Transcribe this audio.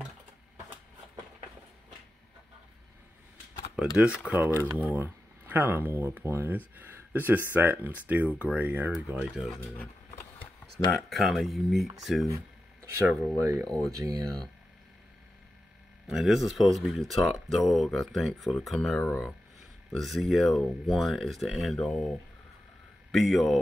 But this color is more, kind of more point. It's just satin steel gray. Everybody does it. It's not kind of unique to Chevrolet or GM. And this is supposed to be the top dog, I think, for the Camaro. The ZL1 is the end all, be all.